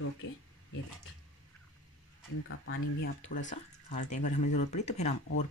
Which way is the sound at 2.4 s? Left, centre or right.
Left.